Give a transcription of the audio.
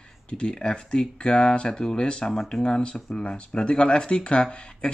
Jadi F3 saya tulis sama dengan 11. Berarti kalau F3, X